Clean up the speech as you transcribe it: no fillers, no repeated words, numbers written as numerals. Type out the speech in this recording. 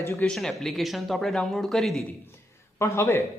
education application તો આપણે download કરી દીધી, પણ હવે